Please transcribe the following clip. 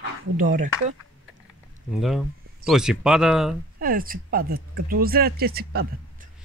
Под ореха. Да. Той си пада. Си падат. Като озреят, те си падат.